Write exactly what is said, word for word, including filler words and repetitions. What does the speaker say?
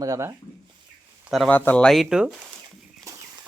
కదా. తర్వాత లైటు.